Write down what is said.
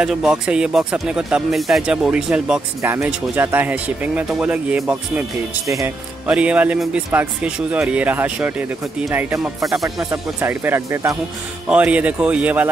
जो बॉक्स है ये बॉक्स अपने को तब मिलता है जब original box damage हो जाता है शिपिंग में, तो वो लोग ये बॉक्स में भेजते हैं। और ये वाले में भी स्पार्क्स के शूज़ और ये रहा शर्ट। ये देखो 3 आइटम। अब फटाफट मैं सब कुछ साइड पे रख देता हूँ। और ये देखो ये वाला